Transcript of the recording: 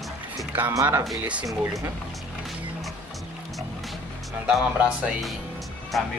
Ficar maravilha esse molho, viu? Mandar um abraço aí pra meu